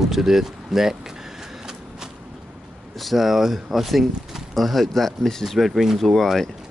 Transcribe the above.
To the neck. So I hope that Mrs. Redwing's alright.